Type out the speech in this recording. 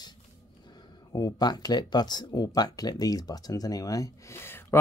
All backlit, but all backlit these buttons anyway.